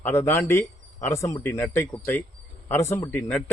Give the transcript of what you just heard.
அதை தாண்டி அரசம்பட்டி நெட்டை குட்டை, அரசம்பட்டி நெட்டை.